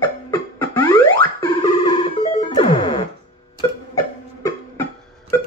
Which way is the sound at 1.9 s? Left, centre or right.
Left.